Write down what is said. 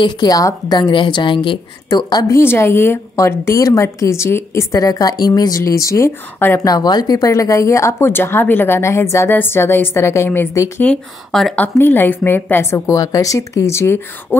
देख के आप दंग रह जाएंगे। तो अभी जाइए और देर मत कीजिए, इस तरह का इमेज लीजिए और अपना वॉलपेपर लगाइए। आपको जहाँ भी लगाना है ज़्यादा से ज़्यादा इस तरह का इमेज देखिए और अपनी लाइफ में पैसों को आकर्षित कीजिए।